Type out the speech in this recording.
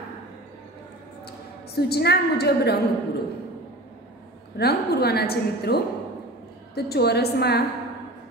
સૂચના મુજબ રંગ પૂરો. રંગ પૂરવાના છે મિત્રો. તો ચોરસમાં.